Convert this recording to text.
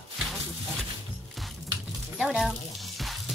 Dodo.